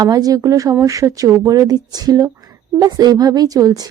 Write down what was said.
আমার যেগুলো সমস্যা হচ্ছে ও বলে দিচ্ছিল। ব্যাস এইভাবেই চলছে।